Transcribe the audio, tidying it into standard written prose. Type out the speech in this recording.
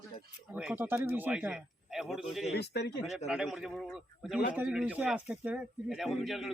কত তারিখ হয়েছে এটা? 20 তারিখে। 20 তারিখ হয়েছে, আজকে 30 তারিখ।